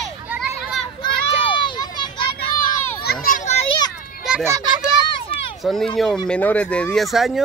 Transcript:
Yo tengo 8. Yo tengo 9. Yo tengo 10. Yo tengo 7. Son niños menores de 10 años.